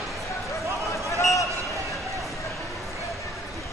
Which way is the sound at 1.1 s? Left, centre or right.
Left.